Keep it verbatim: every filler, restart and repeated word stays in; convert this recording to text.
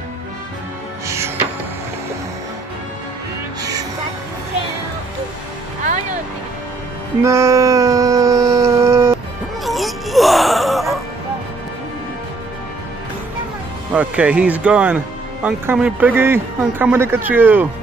No. Okay, he's gone. I'm coming, Piggy. I'm coming to get you.